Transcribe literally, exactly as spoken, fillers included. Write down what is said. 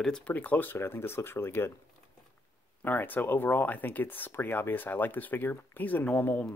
But it's pretty close to it. I think this looks really good. Alright, so overall, I think it's pretty obvious I like this figure. He's a normal